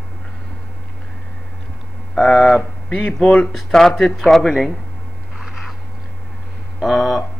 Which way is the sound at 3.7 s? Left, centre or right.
Centre.